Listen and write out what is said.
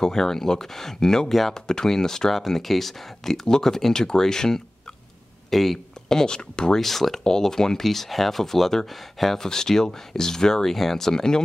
Coherent look, no gap between the strap and the case, the look of integration, a almost bracelet, all of one piece, half of leather, half of steel, is very handsome. And you'll